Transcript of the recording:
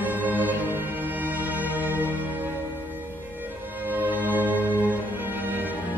(no speech)